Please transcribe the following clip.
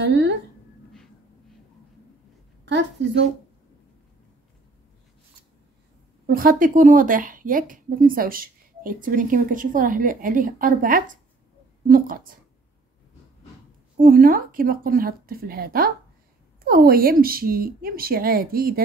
القفز. الخط يكون واضح ياك، ما تنساوش، حيت التمرين كما كتشوفوا راه عليه 4 نقط. وهنا كما قلنا هذا الطفل هذا فهو يمشي عادي. إذا.